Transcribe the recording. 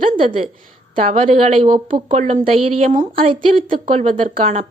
சிறந்தது. தவறுகளை ஒப்புக்கொள்ளும் தைரியமும் அதை திருத்திக் கொள்வதற்கான.